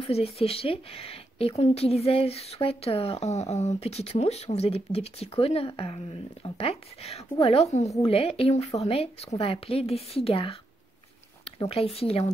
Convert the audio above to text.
Faisait sécher et qu'on utilisait soit en petite mousse, on faisait des petits cônes en pâte, ou alors on roulait et on formait ce qu'on va appeler des cigares. Donc là ici il est en